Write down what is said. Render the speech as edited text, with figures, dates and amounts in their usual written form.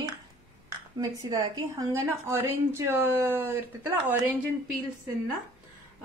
ಮಿಕ್ಸಿದಾಗ ಹಾಕಿ ಹಂಗನ orange ಇರ್ತೈತಲ್ಲ, ಆರೆಂಜಿನ ಪೀಲ್ಸನ್ನ.